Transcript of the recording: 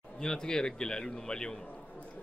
Diɲɛlatigɛ yɛrɛ gɛlɛyalen don maliyɛnw ma.